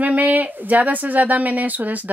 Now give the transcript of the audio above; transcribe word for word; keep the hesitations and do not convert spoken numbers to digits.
में मैं ज़्यादा से ज़्यादा मैंने सुरेश।